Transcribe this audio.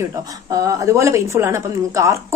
കേട്ടോ. അതുപോലെ പെയിൻഫുൾ ആണ്. അപ്പം നിങ്ങൾക്ക് ആർക്കും